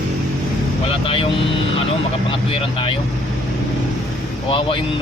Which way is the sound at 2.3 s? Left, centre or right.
Left.